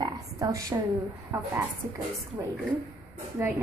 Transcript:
Fast. I'll show you how fast it goes later. Right now.